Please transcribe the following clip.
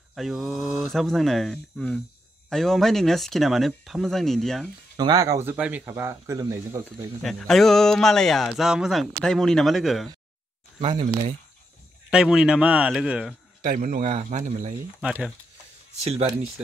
आयु जा मोजां नै। आयु ओमफ्राय नोंना स्किना मानो एफा मोजां इदिया? नङा गावजोब्बाय मेकापआ गोलोमनायजों गावजोब्बाय मोजां। आयु मालाया जा मोजां। डायमन्डनि नामा लोगो? मा होनोमोनलाय? डायमन्डनि नामा लोगो? डायमन्ड नङा, मा होनोमोनलाय? माथो? सिलभारनिसो।